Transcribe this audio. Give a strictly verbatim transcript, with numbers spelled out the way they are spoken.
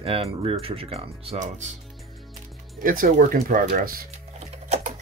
And rear Trijicon. So it's, it's a work in progress.